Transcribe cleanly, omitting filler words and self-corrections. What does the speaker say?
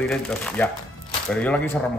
Directo, ya. Pero yo la quise remojar.